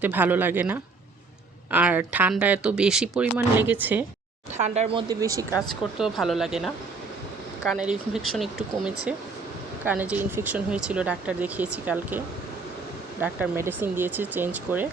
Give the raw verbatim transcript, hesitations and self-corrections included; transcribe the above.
ভালো লাগে না। আর ঠান্ডা এত বেশি পরিমাণ লেগেছে, ঠান্ডার মধ্যে বেশি কাজ করতেও ভালো লাগে না। কানের ইনফেকশন একটু কমেছে। কানে যে ইনফেকশন হয়েছিল ডাক্তার দেখিয়েছি কালকে, ডাক্তার মেডিসিন দিয়েছে চেঞ্জ করে।